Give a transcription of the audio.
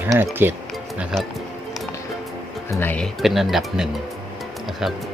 57 นะครับ อันไหนเป็นอันดับหนึ่ง นะครับ